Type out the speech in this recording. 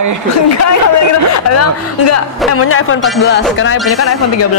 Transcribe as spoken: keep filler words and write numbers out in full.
Enggak, enggak bilang gitu. I bilang, enggak, I maunya iPhone empat belas karena I punya kan iPhone tiga belas.